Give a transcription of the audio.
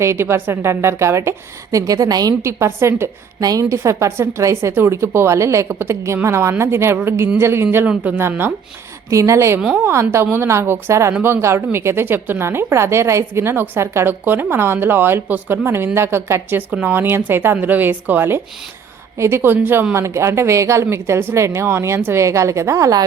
80% అంటారు కాబట్టి దీనికైతే 90%, 95% రైస్ అయితే ఉడికిపోవాలి. లేకపోతే మనం అన్నం తినేటప్పుడు గింజలు గింజలు ఉంటుంది అన్నం, తినలేము. అంతకుముందు నాకు ఒకసారి అనుభవం కాబట్టి మీకైతే చెప్తున్నాను. ఇప్పుడు అదే రైస్ గిన్నెను ఒకసారి కడుక్కొని మనం అందులో ఆయిల్ పోసుకొని మనం ఇందాక కట్ చేసుకున్న ఆనియన్స్ అయితే అందులో వేసుకోవాలి. ఇది కొంచెం మనకి అంటే వేగాలి, మీకు తెలుసులేండి ఆనియన్స్ వేగాలి కదా, అలా.